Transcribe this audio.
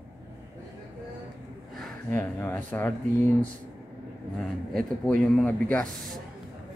Ayan, yung mga sardines. Ayan. Ito po yung mga bigas.